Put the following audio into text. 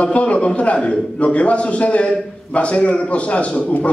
Todo lo contrario, lo que va a suceder va a ser el proceso, un